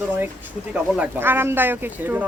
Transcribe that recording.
অনেক সুতি কাপড় লাগবে আমাদের, সেই আরামদায়ক একটু। জন্য।